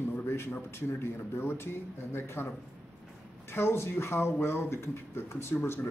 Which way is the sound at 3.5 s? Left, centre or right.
Left.